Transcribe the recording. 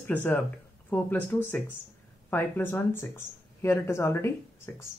Preserved. 4 plus 2, 6. 5 plus 1, 6. Here it is already 6.